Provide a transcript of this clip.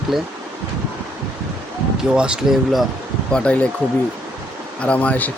কেউ আসলে এগুলো পাঠাইলে খুবই আরামায়েশে।